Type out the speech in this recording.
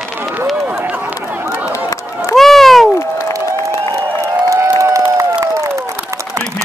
Woo!